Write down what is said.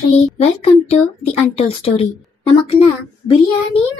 Welcome to the Untold Story. நமக்கெல்லாம் பிரியாணின்னு